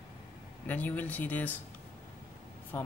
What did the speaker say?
Then you will see this.